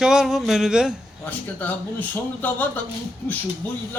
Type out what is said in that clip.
Var mı menüde? Başka daha bunun sonu da var da unutmuşum. Bu.